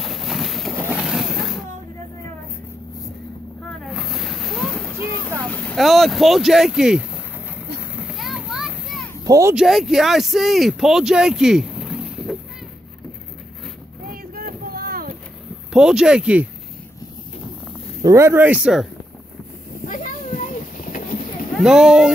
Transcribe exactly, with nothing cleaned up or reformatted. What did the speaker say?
He doesn't have a harness. Pull Jacob. Alec, pull Jakey. Yeah, watch it. Pull Jakey, I see. Pull Jakey. Hey, he's gonna pull out. Pull Jakey. The Red Racer. No.